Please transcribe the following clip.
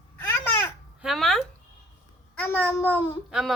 হ্যাঁ মা, আমার।